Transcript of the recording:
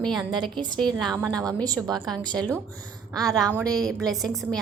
మీ అందరికీ శ్రీ రామనవమి శుభాకాంక్షలు. ఆ రాముడి బ్లెస్సింగ్స్ మీ.